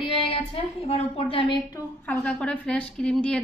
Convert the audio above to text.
হয়ে গেছে। এবার উপর দিয়ে আমি একটু হালকা করে ফ্রেশ ক্রিম দিয়ে।